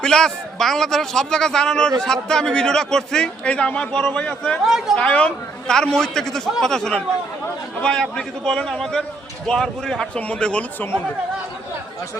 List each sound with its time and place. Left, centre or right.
0.0 s a man's voice: centre
4.6 s speech: centre
4.9 s a man's voice: centre
10.2 s a man's voice: centre